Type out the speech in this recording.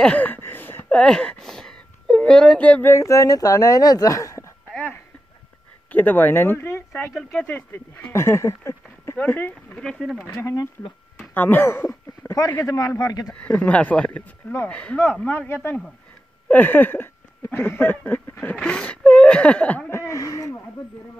मेरो त्यो ब्रेक छैन छैन होइन, के त भएन नि। साइकल के छ स्थिति? जल्दी ब्रेक छैन भन्छ छैन। ल आमा फर्केछ, माल फर्केछ, माल फर्केछ। ल ल माल यता नि फर्केछ। भएको धेरै।